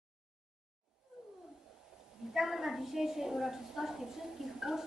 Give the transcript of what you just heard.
Witamy na dzisiejszej uroczystości wszystkich uczniów.